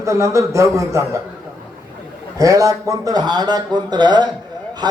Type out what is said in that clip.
ಅಂದ್ರೆ ದೆವ್ವ ಇದ್ದಂಗ. ಹೇಳಾಕ್ ಕುಂತ್ರ, ಹಾಡಾಕ್ ಕುಂತ್ರ.